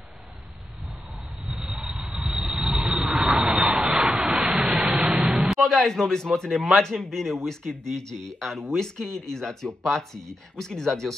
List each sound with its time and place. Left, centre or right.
1.8 s vehicle: centre
4.5 s rain: centre
4.9 s music: centre
5.6 s a man's voice: centre